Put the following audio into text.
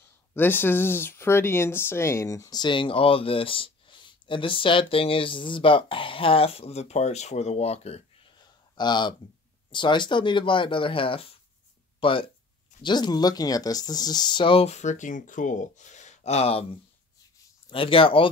This is pretty insane, seeing all of this. And the sad thing is, this is about half of the parts for the walker. So I still need to buy another half. But just looking at this, this is so freaking cool. I've got all